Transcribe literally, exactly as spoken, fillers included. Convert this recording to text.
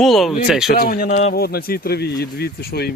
Було цей, що тут? Травня на, от, на цій траві, і дивіться, що їм.